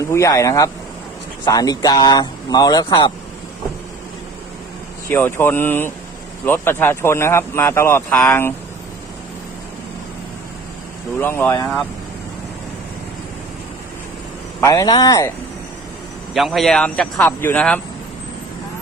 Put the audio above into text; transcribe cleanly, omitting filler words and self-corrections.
ผู้ใหญ่นะครับ ศาลฎีกาเมาแล้วขับ เฉียวชน รถประชาชนนะครับ มาตลอดทาง ดูร่องรอยนะครับ ไปไม่ได้ ยังพยายามจะขับอยู่นะครับ